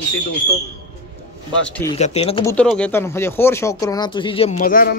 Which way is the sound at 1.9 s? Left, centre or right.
Left.